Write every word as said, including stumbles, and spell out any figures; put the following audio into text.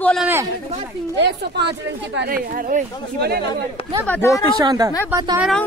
बॉलों में एक सौ पाँच रन की पारी। मैं बता बहुत ही शानदार। मैं बता रहा हूँ।